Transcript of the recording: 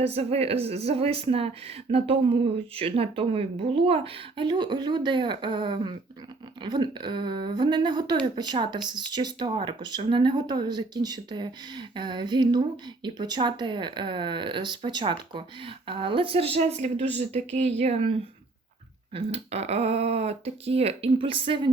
Зависне на тому, й було. Люди вони не готові почати все з чистого аркушу, вони не готові закінчити війну і почати спочатку. Лицар жезлів дуже такі імпульсивні.